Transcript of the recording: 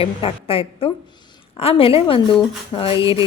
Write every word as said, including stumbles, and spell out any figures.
Tempt ಆಗ್ತಾಯಿತ್ತು. ಆಮೇಲೆ ಒಂದು ಈ ರೀತಿ.